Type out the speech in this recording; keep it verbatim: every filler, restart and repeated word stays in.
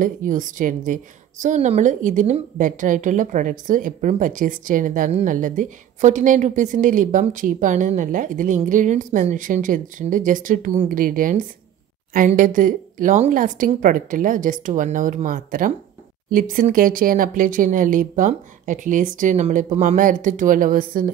Use ചെയ്യുന്നത്. So നമ്മൾ ഇതിനും ബെറ്റർ ആയിട്ടുള്ള പ്രൊഡക്ട്സ് എപ്പോഴും പർച്ചേസ് ചെയ്യുന്നതാണ് നല്ലത്. ഫോർട്ടി നയൻ റുപ്പീസിന്റെ ലിപ് ബാം ചീപ്പാണ് എന്നല്ല, ഇതിൽ ഇൻഗ്രീഡിയൻസ് മെൻഷൻ ചെയ്തിട്ടുണ്ട്, just to ingredients. And ഇത് long lasting product അല്ല, just one hour മാത്രം. ലിപ്സിന് കെയർ ചെയ്യാൻ അപ്ലൈ ചെയ്യുന്ന lip balm at least നമ്മളിപ്പോൾ മമ earth twelve hours.